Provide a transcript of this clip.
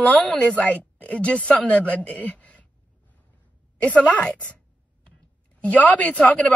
Alone is like just something that, like, it's a lot. Y'all be talking about.